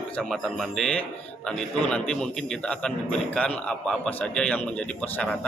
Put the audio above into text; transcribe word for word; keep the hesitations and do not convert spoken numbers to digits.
Kecamatan Mande, dan itu nanti mungkin kita akan diberikan apa-apa saja yang menjadi persyaratan.